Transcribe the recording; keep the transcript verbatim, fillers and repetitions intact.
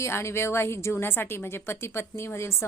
आणि वैवाहिक जीवनासाठी म्हणजे पती पत्नीमधील.